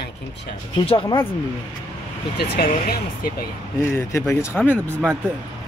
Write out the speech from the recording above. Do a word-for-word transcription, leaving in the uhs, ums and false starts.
Kim pishadi? Kulcha qilmadingmi bugun? Kulcha chiqarib yuborganmiz tepaga. E, tepaga chiqamiz endi biz mana yerda.